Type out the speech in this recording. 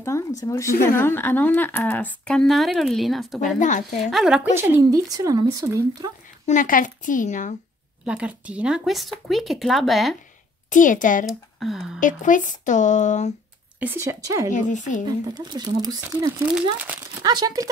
Siamo riusciti a non scannare Lollina, stupendo. Guardate. Allora, qui c'è l'indizio, l'hanno messo dentro. Una cartina. La cartina. Questo qui che club è? Theater. Ah. E questo... E sì, c'è sì. Aspetta, che altro c'è una bustina chiusa. Ah, c'è anche il